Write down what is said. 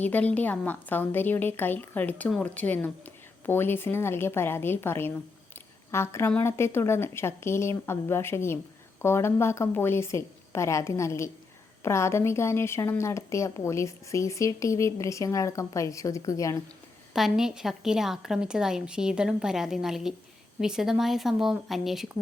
ശീതളിന്റെ അമ്മ സൗന്ദര്യയുടെ കൈ കടിച്ചുമുറിച്ചുവെന്നും പോലീസിന് നൽകിയ പരാതിയിൽ പറയുന്നു. ആക്രമണത്തെ തുടർന്ന് ഷക്കീലയും അഭിഭാഷകയും കോടമ്പാക്കം പോലീസിൽ പരാതി നൽകി. പ്രാഥമികാന്വേഷണം നടത്തിയ പോലീസ് CCTV ദൃശ്യങ്ങളടക്കം പരിശോധിക്കുകയാണ്. തന്നെ ഷക്കീല ആക്രമിച്ചതായും ശീതളും പരാതി നൽകി. വിശദമായ സംഭവം അന്വേഷിക്കുകയാണ്.